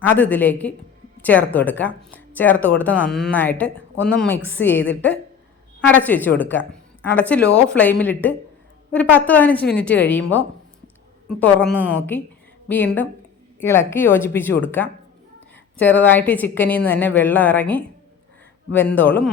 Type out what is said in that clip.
അത് ഇതിലേക്ക് ചേർത്ത് കൊടുക്കുക. ചേർത്ത് കൊടുത്ത് നന്നായിട്ട് ഒന്ന് മിക്സ് ചെയ്തിട്ട് അടച്ച് വെച്ച് കൊടുക്കുക. അടച്ച് ലോ ഫ്ലെയിമിലിട്ട് ഒരു 10-15 മിനിറ്റ് കഴിയുമ്പോൾ തുറന്ന് നോക്കി വീണ്ടും ഇളക്കി യോജിപ്പിച്ച് കൊടുക്കുക. ചെറുതായിട്ട് ഈ ചിക്കനിൽ നിന്ന് തന്നെ വെള്ളം ഇറങ്ങി വെന്തോളും.